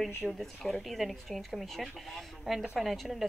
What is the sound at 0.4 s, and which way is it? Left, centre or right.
Speech, centre.